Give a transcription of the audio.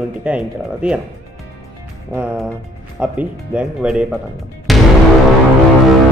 ටික අයින් කරලා තියෙනවා. අපි දැන් වැඩේ පටන් ගමු.